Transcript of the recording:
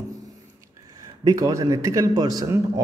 Because an ethical person